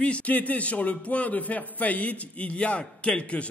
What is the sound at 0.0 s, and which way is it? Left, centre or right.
A man's voice, left.